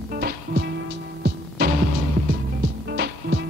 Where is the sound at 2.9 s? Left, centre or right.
Right.